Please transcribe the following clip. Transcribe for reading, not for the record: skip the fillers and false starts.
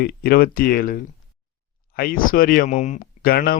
27. ஐஸ்வர்யமும் கன.